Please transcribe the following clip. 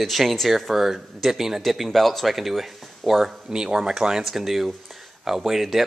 The chains here for dipping, a dipping belt, so I can do, or me or my clients can do weighted dip.